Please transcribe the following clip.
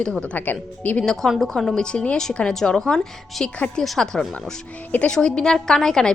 হতে থাকেন। বিভিন্ন খণ্ড খণ্ড মিছিল নিয়ে সেখানে জড়ো হন শিক্ষার্থী ও সাধারণ মানুষ। এতে শহীদ মিনার কানায় কানায়।